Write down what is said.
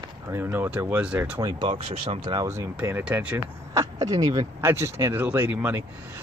I don't even know what there was there, 20 bucks or something. I wasn't even paying attention. I just handed the lady money.